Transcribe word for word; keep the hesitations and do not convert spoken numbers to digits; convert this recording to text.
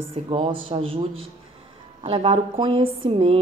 Você goste, ajude a levar o conhecimento.